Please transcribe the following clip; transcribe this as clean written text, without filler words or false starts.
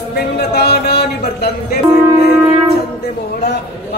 गता न निवर्तन्ते गच्छन्ति मूढा।